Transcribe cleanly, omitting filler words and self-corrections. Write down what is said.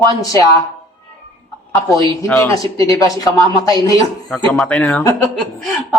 Kwan siya, apoy, hindi na safety device, ikamamatay na yun. Kakamatay na, no?